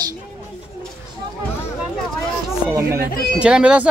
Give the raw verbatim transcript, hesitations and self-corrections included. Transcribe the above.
Assalomu alaykum. Nechadan berasiz?